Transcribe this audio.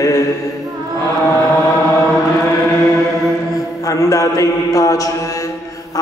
Amen. Andate in pace.